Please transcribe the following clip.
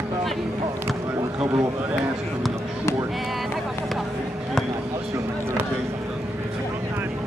Trying to recover off the pass, coming up short. 15, 7-13.